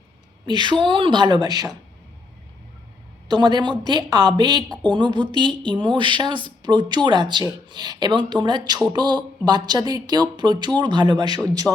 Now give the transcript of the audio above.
ভীষণ ভালোবাসা। তোমাদের মধ্যে আবেগ, অনুভূতি, ইমোশনস প্রচুর আছে এবং তোমরা ছোট বাচ্চাদেরকেও প্রচুর ভালোবাসো।